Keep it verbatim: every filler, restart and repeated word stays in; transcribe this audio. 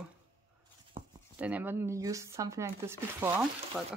They never used something like this before, but.